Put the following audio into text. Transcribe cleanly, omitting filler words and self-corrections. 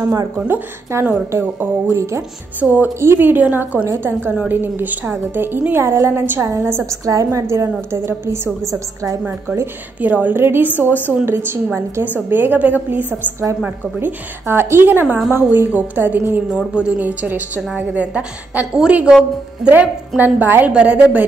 ಮಾಡಿಕೊಂಡು ನಾನು ಹೊರಟೆ ಊರಿಗೆ. ಸೊ ಈ ವಿಡಿಯೋನ ಕೊನೆ ತನಕ ನೋಡಿ, ನಿಮ್ಗೆ ಇಷ್ಟ ಆಗುತ್ತೆ. ಇನ್ನು ಯಾರೆಲ್ಲ ನನ್ನ ಚಾನಲ್ನ ಸಬ್ಸ್ಕ್ರೈಬ್ ಮಾಡ್ದಿರೋ ನೋಡ್ತಾ ಇದ್ದೀರಾ, ಪ್ಲೀಸ್ ಹೋಗಿ ಸಬ್ಸ್ಕ್ರೈಬ್ ಮಾಡ್ಕೊಳ್ಳಿ. We are already so soon reaching 1K, so ಬೇಗ ಬೇಗ ಪ್ಲೀಸ್ ಸಬ್ಸ್ಕ್ರೈಬ್ ಮಾಡ್ಕೊಬಿಡಿ. ಈಗ ನಮ್ಮ ಮಾಮ ಊರಿಗೆ ಹೋಗ್ತಾ ಇದ್ದೀನಿ. ನೀವು ನೋಡ್ಬೋದು ನೇಚರ್ ಎಷ್ಟು ಚೆನ್ನಾಗಿದೆ ಅಂತ. ನಾನು ಊರಿಗೆ ಹೋದ್ರೆ ನನ್ನ ಬಾಯಲ್ಲಿ ಬರೋದೇ ಬರೀ.